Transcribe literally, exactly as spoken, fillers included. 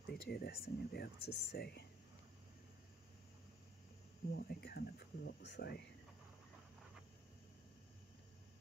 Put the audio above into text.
They do this and you'll be able to see what it kind of looks like.